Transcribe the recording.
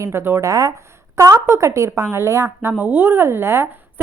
அப்படின்றதோட காப்பு கட்டியிருப்பாங்க இல்லையா, நம்ம ஊர்களில்.